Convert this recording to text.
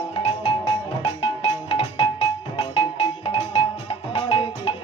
Hare Hare, Hare Krishna Hare Krishna.